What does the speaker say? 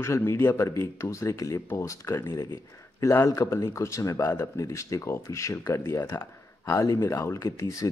Social media पर भी एक दूसरे के लिए पोस्ट करने लगे। फिलहाल कपल ने कुछ समय बाद अपने रिश्ते को ऑफिशियल कर दिया था। हाल ही में राहुल के 30वें।